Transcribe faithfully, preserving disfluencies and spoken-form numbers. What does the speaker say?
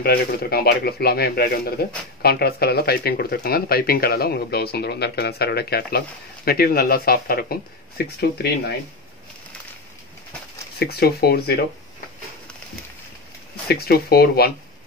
Embroidery கொடுத்துருக்காங்க. பாடிக்குள்ள ஃபுல்லாமே embroidery வந்துருது. கான்ட்ராஸ்ட் கலரில் பைப்பிங் கொடுத்துருக்காங்க. அந்த பைப்பிங் கலரில் உங்களுக்கு ப்ளவுஸ் வந்துடும். இந்த இருக்கிற சாரியோட கேட்லாக். மெட்டீரியல் நல்லா சாஃப்டாக இருக்கும். Six two three nine, six two four zero, six two four one.